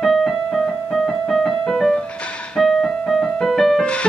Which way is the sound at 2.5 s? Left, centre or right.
Centre.